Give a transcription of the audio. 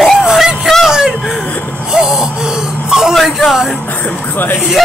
Oh my god! Oh my god! I'm glad.